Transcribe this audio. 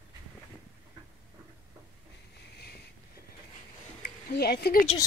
Yeah, I think I just.